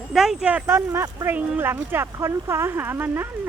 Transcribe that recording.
ได้เจอต้นมะปริงหลังจากค้นคว้าหามานาน